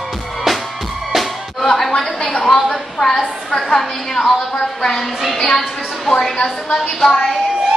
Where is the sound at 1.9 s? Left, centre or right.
Left.